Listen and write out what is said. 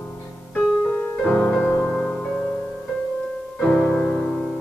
(no speech)